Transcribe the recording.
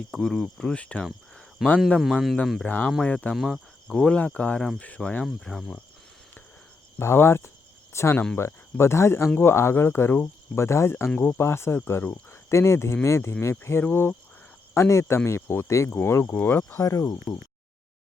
કુરુ પૃષ્ઠમ મંદમ મંદમ ભ્રામયતમ ગોલાકારમ સ્વયં ભ્રમ. ભાવાર્થ 6 નંબર, બધા જ અંગો આગળ કરો, બધા જ અંગો પાછળ કરો, તેને ધીમે ધીમે ફેરવો અને તમે પોતે ગોળ ગોળ ફરો.